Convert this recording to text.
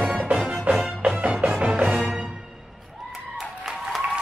(no speech)